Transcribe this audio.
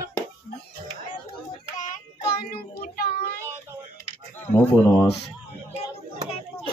No bonus.